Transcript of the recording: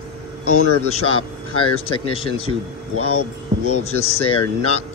Owner of the shop hires technicians who, well, we'll just say are not